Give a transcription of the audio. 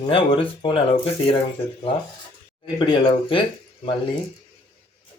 ஒரு ஸ்பூன் அளவுக்கு சீரகம் சேர்த்துக்கலாம். கைப்பிடி அளவுக்கு மல்லி.